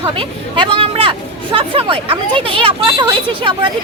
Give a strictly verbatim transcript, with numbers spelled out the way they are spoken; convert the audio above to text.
হবে এবং আমরা সব সময় আমরা যেহেতু এই অপরাধটা হয়েছে, সেই অপরাধী।